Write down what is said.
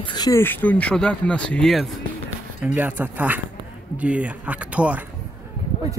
Ce ești tu niciodată n-a să vezi în viața ta de actor. Uite.